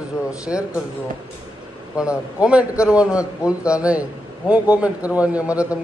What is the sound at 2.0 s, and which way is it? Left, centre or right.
A man's voice, centre.